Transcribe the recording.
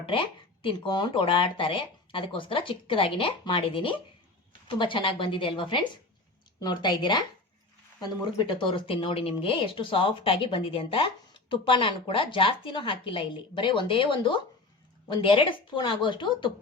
ಕೊಟ್ಟರೆ ತಿನ್ಕೊಂಡು ಓಡಾಡ್ತಾರೆ. ಅದಕ್ಕೋಸ್ಕರ ಚಿಕ್ಕದಾಗಿನೇ ಮಾಡಿದ್ದೀನಿ. ತುಂಬ ಚೆನ್ನಾಗಿ ಬಂದಿದೆ ಅಲ್ವಾ ಫ್ರೆಂಡ್ಸ್? ನೋಡ್ತಾ ಇದ್ದೀರಾ? ಒಂದು ಮುರಿದ್ಬಿಟ್ಟು ತೋರಿಸ್ತೀನಿ ನೋಡಿ ನಿಮಗೆ ಎಷ್ಟು ಸಾಫ್ಟಾಗಿ ಬಂದಿದೆ ಅಂತ. ತುಪ್ಪ ನಾನು ಕೂಡ ಜಾಸ್ತಿನೂ ಹಾಕಿಲ್ಲ ಇಲ್ಲಿ, ಬರೀ ಒಂದೆರಡು ಸ್ಪೂನ್ ಆಗುವಷ್ಟು ತುಪ್ಪ.